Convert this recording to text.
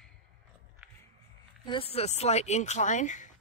And this is a slight incline.